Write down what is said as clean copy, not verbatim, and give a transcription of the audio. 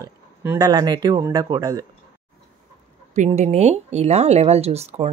ఉండలు అనేటివి ఉండకూడదు. పిండిని ఇలా లెవెల్ చూసుకోండి.